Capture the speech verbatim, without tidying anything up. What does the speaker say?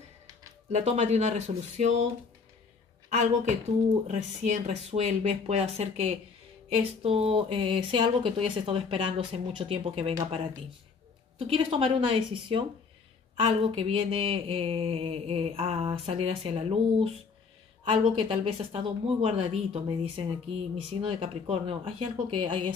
La toma de una resolución, algo que tú recién resuelves, puede hacer que esto eh, sea algo que tú hayas estado esperando hace mucho tiempo que venga para ti. Tú quieres tomar una decisión, algo que viene eh, eh, a salir hacia la luz, algo que tal vez ha estado muy guardadito, me dicen aquí, mi signo de Capricornio. Hay algo que hayas